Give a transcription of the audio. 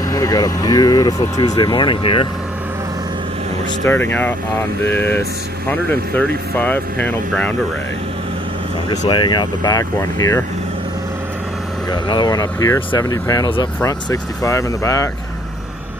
We got a beautiful Tuesday morning here, and we're starting out on this 135 panel ground array. So I'm just laying out the back one here. We got another one up here, 70 panels up front, 65 in the back.